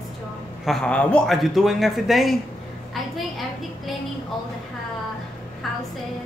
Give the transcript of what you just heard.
Job. Haha. What are you doing every day? I doing everything, cleaning all the houses.